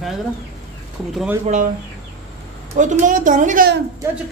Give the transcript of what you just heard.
है जरा कबूतरों का भी पड़ा हुआ है। और तुम लोगों ने दाना नहीं खाया क्या?